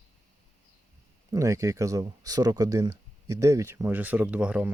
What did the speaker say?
Ну, як я й казав, 41,9, майже 42 грами.